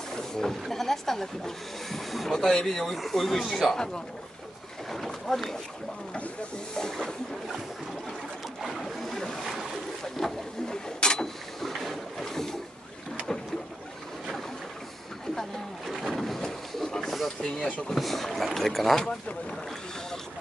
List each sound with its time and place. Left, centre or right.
0.1 s speech: centre
2.9 s speech: centre
3.7 s speech: centre
4.9 s speech: centre
6.7 s speech: centre
8.6 s a sound: centre
9.4 s boat: centre
10.1 s a sound: centre
11.0 s vehicle: centre
11.6 s boat: centre
16.1 s a sound: centre
17.4 s speech: centre
17.9 s speech: centre